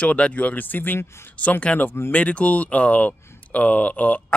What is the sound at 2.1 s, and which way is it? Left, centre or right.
Speech, left.